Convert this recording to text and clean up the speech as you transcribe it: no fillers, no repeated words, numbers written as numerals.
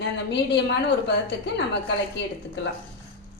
அந்த மீடியமான ஒரு பதத்துக்கு நம்ம கலக்கி எடுத்துக்கலாம்.